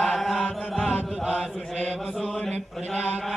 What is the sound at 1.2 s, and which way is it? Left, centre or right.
Mantra, right.